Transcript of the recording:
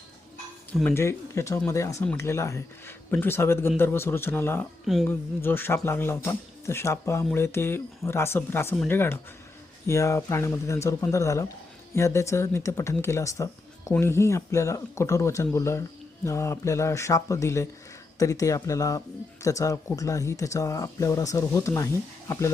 म्हणजे याच्यामध्ये असं म्हटलेलं आहे, 25व्यात गंधर्व सुरोचनाला जो शाप लागला होता, त्या शापामुळे ते रास, रास म्हणजे गाढव या प्राण्यामध्ये त्यांचं रूपांतर झालं. या अध्यायाचं नित्यपठण केलं असता कोणीही आपल्याला कठोर वचन बोललं, आपल्याला शाप दिले तरी ते आपल्याला त्याचा कुठलाही त्याचा आपल्यावर असर होत नाही. आपल्याला.